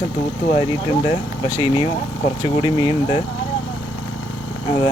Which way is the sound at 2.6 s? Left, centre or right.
Centre.